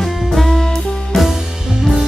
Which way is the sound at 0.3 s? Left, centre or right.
Centre.